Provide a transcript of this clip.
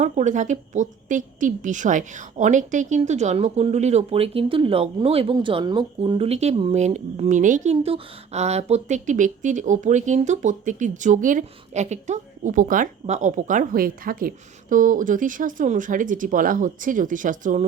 করে থাকে প্রত্যেকটি বিষয়। অনেকটাই কিন্তু জন্মকুণ্ডলীর ওপরে কিন্তু লগ্ন এবং জন্মকুণ্ডলীকে মেনেই কিন্তু প্রত্যেকটি ব্যক্তির ওপরে কিন্তু প্রত্যেকটি যোগের এক একটা উপকার বা অপকার হয়ে থাকে। তো জ্যোতিষশাস্ত্র অনুসারে যেটি বলা হচ্ছে, জ্যোতিষশাস্ত্র।